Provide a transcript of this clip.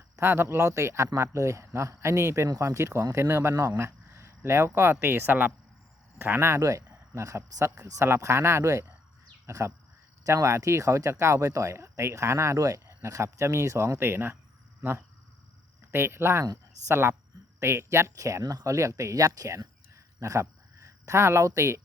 ถ้าเราเตะอัดหมัดเลยเนาะไอ้นี่เป็นความคิดของเทรนเนอร์บ้านนอกนะ แล้วก็เตะสลับ ขาหน้าด้วยนะครับสลับขาหน้าด้วย นะครับ จังหวะที่เขาจะก้าวไปต่อยเตะขาหน้าด้วยนะครับ จะมีสองเตะนะเนาะ เตะล่างสลับเตะยัดแขนเนาะเขาเรียกเตะยัดแขน นะครับ ถ้าเราเตะ